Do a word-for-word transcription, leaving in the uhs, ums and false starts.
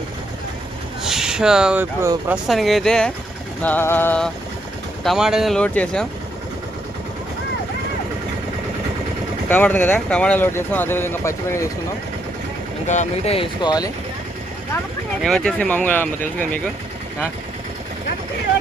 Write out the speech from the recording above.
ఇప్పుడు ప్రస్తుతానికి అయితే టమాటాని లోడ్ చేసాం. టమాటా కదా, టమాటా లోడ్ చేసాం. అదేవిధంగా పచ్చిమిరపకాయ తీసుకున్నాం. ఇంకా మిగతా వేసుకోవాలి. మేము వచ్చేసి మామూలుగా తెలుసు కదా మీకు. ఆ?